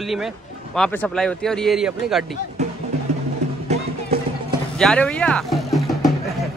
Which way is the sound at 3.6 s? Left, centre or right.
Centre.